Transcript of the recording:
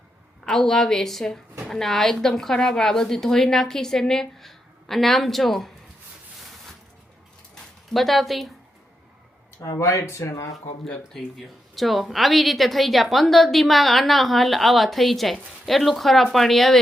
આવું આવે છે અને આ એકદમ ખરાબ. આ બધી ધોઈ નાખી છે ને. અને આમ જો, બતાવતી. આ વ્હાઈટ છે ને આખો બ્લેક થઈ ગયો. જો, આવી રીતે થઈ જાય. 15 દીમાં આના હાલ આવા થઈ જાય, એટલું ખરાબ પાણી આવે.